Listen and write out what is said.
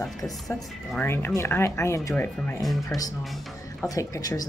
Because that's boring. I mean, I enjoy it for my own personal, I'll take pictures.